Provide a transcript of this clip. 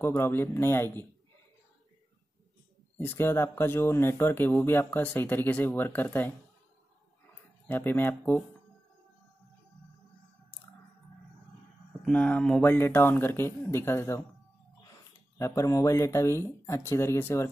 Problem नहीं आएगी। इसके बाद आपका जो नेटवर्क है वो भी आपका सही तरीके से वर्क करता है। यहाँ पे मैं आपको अपना mobile data on करके दिखा देता हूँ। यहाँ पर मोबाइल डेटा भी अच्छे तरीके से वर्क।